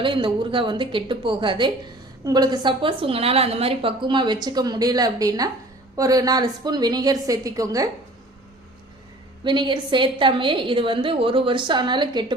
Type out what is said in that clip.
இந்த ஊறுகாய் வந்து கெட்டு போகாது. உங்களுக்கு சப்போஸ் உங்களால் அந்த மாதிரி பக்குவமாக வச்சுக்க முடியல அப்படின்னா ஒரு 4 ஸ்பூன் வினிகர் சேர்த்திக்கோங்க. வினிகர் சேர்த்தாமே இது வந்து ஒரு வருஷம் ஆனாலும் கெட்டு